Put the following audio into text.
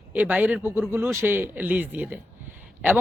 এই বাইরের পুকুরগুলো সে লিজ দিয়ে দেয়। এবং